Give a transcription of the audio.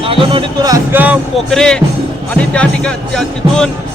नागनवाडीतून आसगाव, कोकरे आणि त्या ठिकाण तिथून.